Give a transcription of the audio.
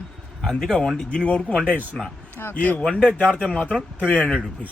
అందుకే one day, దీని వరకు వన్ డే ఇస్తున్నా. ఈ వన్ డే దాటితే మాత్రం 300 రూపీస్.